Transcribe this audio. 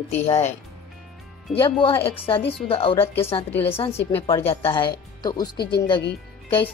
है। जब वह एक शादीशुदा औरत के साथ रिलेशनशिप में पड़ जाता है तो उसकी जिंदगी कैसे।